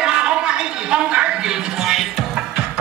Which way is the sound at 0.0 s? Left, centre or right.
Centre.